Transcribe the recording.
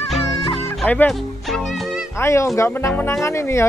Ayo Bet. Ayo, nggak menang-menangan ini ya.